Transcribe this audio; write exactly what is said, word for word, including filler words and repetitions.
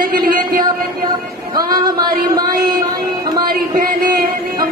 के लिए गया, वहाँ हमारी माएँ, हमारी बहनें।